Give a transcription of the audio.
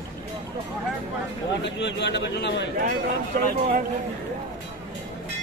জোয়াটা বেচো না ভাই।